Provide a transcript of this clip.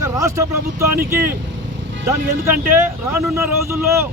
రాష్ట్ర ప్రభుత్వానికి దానికి, ఎందుకంటే రానున్న రోజుల్లో.